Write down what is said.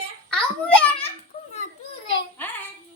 ಅವ್ವೇ. ತೂಲೆ.